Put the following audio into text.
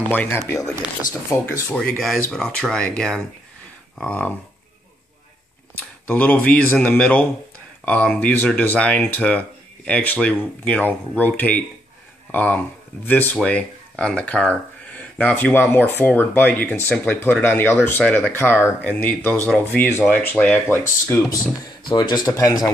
Might not be able to get this to focus for you guys, but I'll try again. The little V's in the middle, these are designed to actually, you know, rotate this way on the car. Now, if you want more forward bite, you can simply put it on the other side of the car, and those little V's will actually act like scoops. So it just depends on